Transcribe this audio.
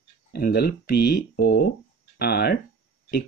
Angle POR.